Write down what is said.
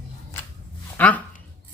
เอา